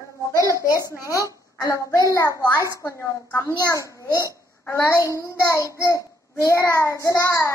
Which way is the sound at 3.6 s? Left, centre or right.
Left.